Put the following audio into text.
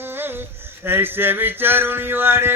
ऐसे विचारून वाडे.